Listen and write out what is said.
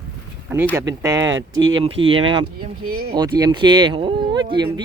อันนี้จะเป็นแต่ GMP ใช่ไหมครับ GMK โอ GMK โอ้ GMP.